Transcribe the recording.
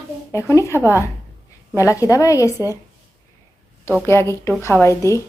এখনই খাবা? মেলা খিদা পেয়ে গেছে, তোকে আগে একটু খাওয়াই দিই।